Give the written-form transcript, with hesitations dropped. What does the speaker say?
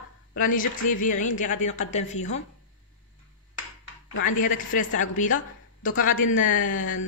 راني جبت les verrines اللي غادي نقدم فيهم، وعندي هذاك ال fraise تاع قبيلة. دوكا غادي.